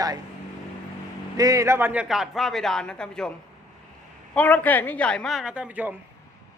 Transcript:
ๆ นี่แล้วบรรยากาศฝ้าเพดานนะท่านผู้ชม ห้องรับแขกนี่ใหญ่มากนะท่านผู้ชม